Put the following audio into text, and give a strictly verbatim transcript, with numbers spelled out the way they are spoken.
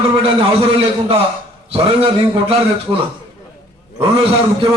పెట్టడానికి అవసరం లేకుండా స్వయంగా నేను కొట్లాడి తెచ్చుకున్నా. రెండోసారి ముఖ్యమంత్రి.